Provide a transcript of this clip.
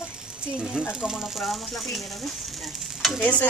Sí, a como lo probamos la primera vez. Eso.